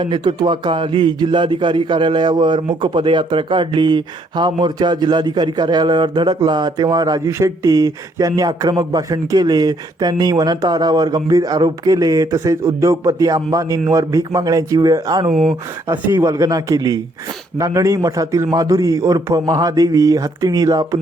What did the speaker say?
नेतृत्वाखाली जिल्हाधिकारी कार्यालयावर मूक पदयात्रा काढली. हा मोर्चा जिल्हाधिकारी कार्यालयावर धडकला तेव्हा राजू शेट्टी यांनी आक्रमक भाषण केले. त्यांनी वनतारावर गंभीर आरोप केले. तसेच उद्योगपती अंबानींवर भीक मागण्याची वेळ आणू अशी वल्गना केली. नांदणी मठातील माधुरी उर्फ महादेवी हत्तीणीला.